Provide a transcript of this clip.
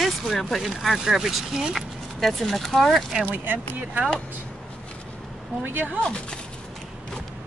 This we're going to put in our garbage can that's in the car, and we empty it out when we get home.